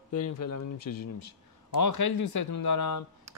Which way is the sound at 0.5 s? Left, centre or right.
Left.